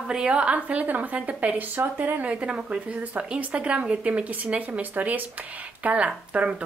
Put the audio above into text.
Αύριο. Αν θέλετε να μαθαίνετε περισσότερα, εννοείται να με ακολουθήσετε στο Instagram, γιατί είμαι εκεί συνέχεια με ιστορίες. Καλά, τώρα με το